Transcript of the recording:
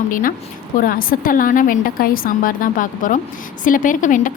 அப்படின்னா ஒரு அசத்தலான வெண்டைக்காய் சாம்பார் தான் பார்க்க போகிறோம். சில பேருக்கு வெண்டைக்காய்